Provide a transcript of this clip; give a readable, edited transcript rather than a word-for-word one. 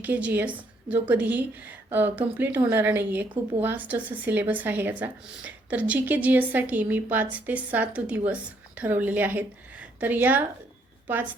GK GS जो कधीही complete होणारा नाही आहे, खूप वास्ट असं सिलेबस आहे याचा. तर GK GSसाठी मी 5 ते 7 दिवस ठरवलेले आहेत. तर या 5